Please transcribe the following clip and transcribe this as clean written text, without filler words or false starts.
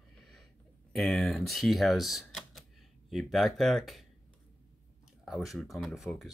And he has a backpack. I wish it would come into focus.